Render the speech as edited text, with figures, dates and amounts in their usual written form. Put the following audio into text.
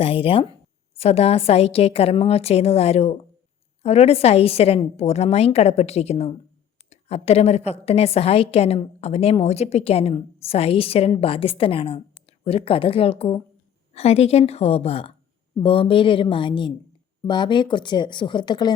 സായിരാം. സദാ സായിക്കായി കർമ്മങ്ങൾ ചെയ്യുന്നതാരോ അവരോട് സായീശ്വരൻ പൂർണ്ണമായും കടപ്പെട്ടിരിക്കുന്നു. അത്തരമൊരു ഭക്തനെ സഹായിക്കാനും അവനെ മോചിപ്പിക്കാനും സായീശ്വരൻ ബാധ്യസ്ഥനാണ്. ഒരു കഥ കേൾക്കൂ. ഹരികൻ ഹോബ, ബോംബെയിലെ ഒരു മാന്യൻ, ബാബയെക്കുറിച്ച് സുഹൃത്തുക്കളിൽ